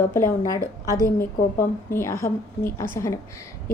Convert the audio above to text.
లోపలే ఉన్నాడు. అదే మీ కోపం, మీ అహం, మీ అసహనం.